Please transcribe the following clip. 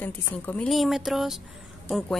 75 milímetros, un cuenco.